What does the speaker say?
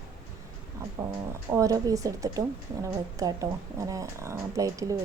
അപ്പോൾ ഓരോ പീസ് എടുത്തിട്ടും ഇങ്ങനെ വെക്കാം കേട്ടോ, ഇങ്ങനെ പ്ലേറ്റിൽ.